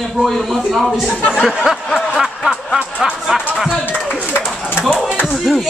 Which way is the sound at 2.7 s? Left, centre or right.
Centre.